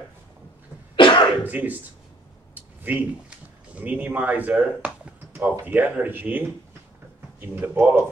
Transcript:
There exists V minimizer of the energy in the ball of